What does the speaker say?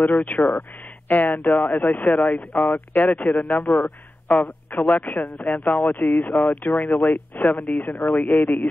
Literature. And as I said, I edited a number of collections, anthologies during the late 70s and early 80s.